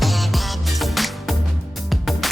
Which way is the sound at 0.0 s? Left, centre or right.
Centre.